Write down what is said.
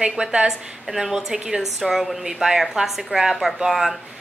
Take with us, and then we'll take you to the store when we buy our plastic wrap, our bomb,